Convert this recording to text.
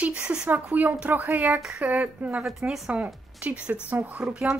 Chipsy smakują trochę jak, nawet nie są chipsy, to są chrupiące.